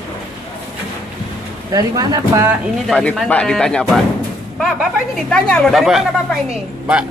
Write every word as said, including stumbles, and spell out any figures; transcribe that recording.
Dari mana, Pak? Ini dari mana? Pak, Pak, ditanya, Pak. Pak, Bapak ini ditanya loh, dari Bapak. mana Bapak ini? Pak.